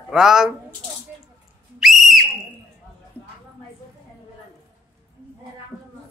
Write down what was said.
Wrong.